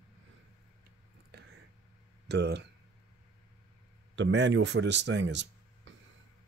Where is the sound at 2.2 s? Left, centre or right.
Right.